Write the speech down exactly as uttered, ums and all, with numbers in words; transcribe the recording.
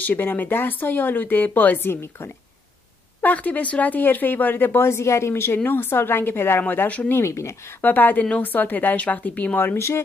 به نام دستای آلوده بازی می‌کنه. وقتی به صورت حرفه‌ای وارد بازیگری می‌شه، نه سال رنگ پدر و مادرش رو نمی‌بینه و بعد نه سال پدرش وقتی بیمار می‌شه.